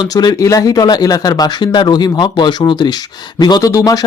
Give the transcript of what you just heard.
অঞ্চলের এলাহিটলা এলাকার বাসিন্দা রহিম হক, বয়স 29, বিগত 2 মাস।